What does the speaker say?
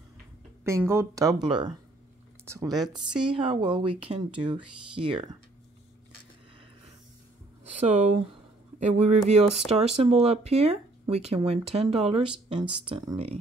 Bingo Doubler. So let's see how well we can do here. So if we reveal a star symbol up here, we can win $10 instantly.